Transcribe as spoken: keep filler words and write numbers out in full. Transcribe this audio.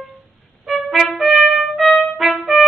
(no speech)